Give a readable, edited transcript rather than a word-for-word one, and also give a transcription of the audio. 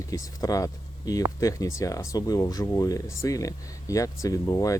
Кількість втрат і в техніці, особливо в живої силі, як це відбувається.